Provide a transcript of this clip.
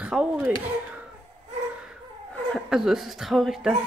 Traurig. Also es ist traurig, dass